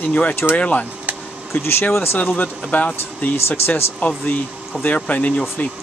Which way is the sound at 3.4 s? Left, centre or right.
Left.